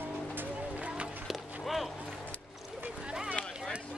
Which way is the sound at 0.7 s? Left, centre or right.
Right.